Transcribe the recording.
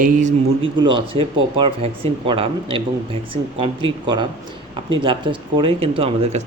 এই মুরগিগুলো আছে প্রপার ভ্যাকসিন করা এবং ভ্যাকসিন কমপ্লিট করা। আপনি ল্যাব টেস্ট করে কিন্তু আমাদের কাছ।